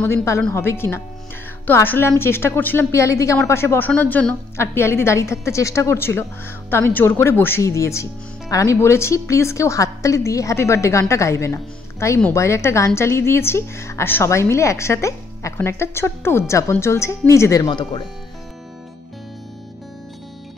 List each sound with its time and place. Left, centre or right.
0.0 s a woman's voice: centre